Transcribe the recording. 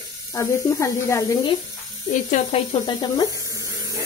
अब इसमें हल्दी डाल देंगे 1/4 छोटा चम्मच।